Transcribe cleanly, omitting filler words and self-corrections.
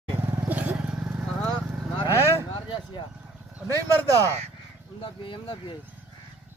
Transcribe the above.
ہاں، مر جاسی۔ نہیں مردا۔ آندا پیا، آندا پیا۔